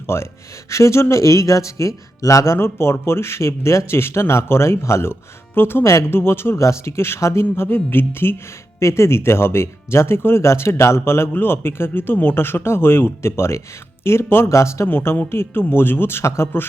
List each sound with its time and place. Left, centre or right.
0.1 s speech: left
2.6 s speech: left
5.5 s speech: left
5.8 s speech: left
6.6 s speech: left
14.5 s speech: left
14.8 s speech: left